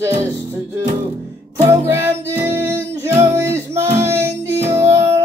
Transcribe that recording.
Says to do. Programmed in Joey's mind, you're